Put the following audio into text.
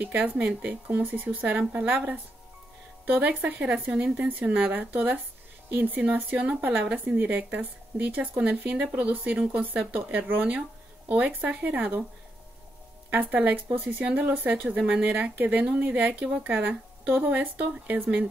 Eficazmente, como si se usaran palabras. Toda exageración intencionada, toda insinuación o palabras indirectas, dichas con el fin de producir un concepto erróneo o exagerado, hasta la exposición de los hechos de manera que den una idea equivocada, todo esto es mentira.